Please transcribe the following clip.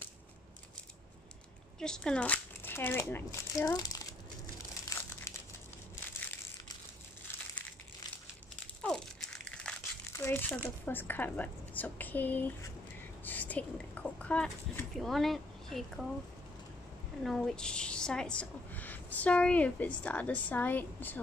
Just gonna tear it like here. Oh, sorry for the first cut, but it's okay. Just take the code card if you want it. Here you go. I don't know which side, so sorry if it's the other side. So.